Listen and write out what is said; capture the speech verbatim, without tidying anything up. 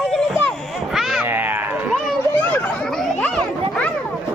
Yeah.